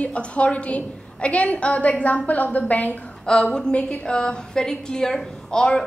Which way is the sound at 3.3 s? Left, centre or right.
Centre.